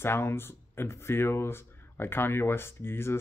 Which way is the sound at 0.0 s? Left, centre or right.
Left.